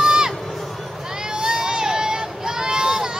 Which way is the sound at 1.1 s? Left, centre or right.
Right.